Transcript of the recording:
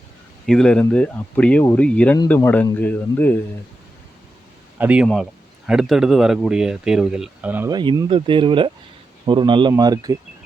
இதிலிருந்து அப்படியே ஒரு 2 மடங்கு வந்து அதிகமாகும் அடுத்தடுத்து வரக்கூடிய தேர்வுகள். அதனால தான் இந்த தேர்வில் ஒரு நல்ல மார்க்கு.